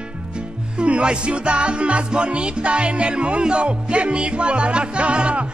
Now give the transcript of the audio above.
No hay ciudad más bonita en el mundo que mi Guadalajara.